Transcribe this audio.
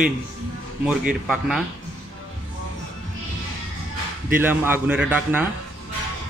মুরগির পাখনা দিলাম আগুনের ডাকনা।